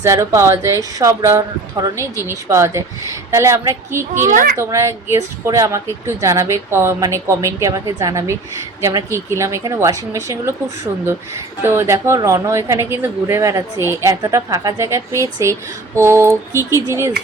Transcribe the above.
গিজারও পাওয়া যায়, সব ধরনের জিনিস পাওয়া যায়। তাহলে আমরা কি কিনলাম তোমরা গেস্ট করে আমাকে একটু জানাবে, মানে কমেন্টে আমাকে জানাবে যে আমরা কী কিনলাম। এখানে ওয়াশিং মেশিনগুলো খুব সুন্দর। তো দেখো রনো এখানে কিন্তু ঘুরে বেড়াচ্ছে, এতটা ফাঁকা জায়গা পেয়েছে, ও কি কি জিনিস।